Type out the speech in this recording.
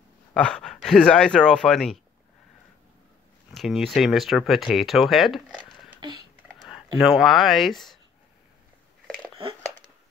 Oh, his eyes are all funny. Can you say Mr. Potato Head? No eyes.